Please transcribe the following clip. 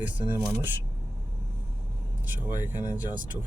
পাকিস্তানের মানুষ সবাই এখানে জাস্ট।